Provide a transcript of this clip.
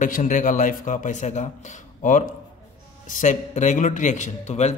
Protection रहेगा life का, पैसा का। और रेगुलेटरी एक्शन, तो वेल्थ।